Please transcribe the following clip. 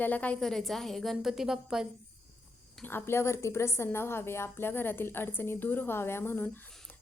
आपल्याला काय करायचं आहे, गणपती बाप्पा आपल्यावरती प्रसन्न व्हावे, आपल्या घरातील अडचणी दूर व्हाव्या म्हणून.